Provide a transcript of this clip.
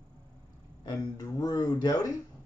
And Drew Doughty.